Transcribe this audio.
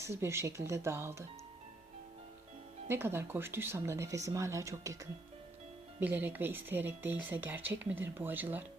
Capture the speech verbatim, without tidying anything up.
Bir şekilde dağıldı. Ne kadar koştuysam da nefesim hala çok yakın. Bilerek ve isteyerek değilse gerçek midir bu acılar?